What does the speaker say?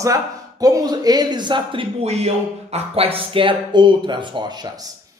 como eles atribuíam a quaisquer outras rochas.